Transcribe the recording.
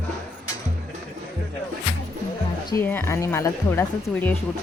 भाची आहे आणि मला थोडासाच व्हिडिओ शूट.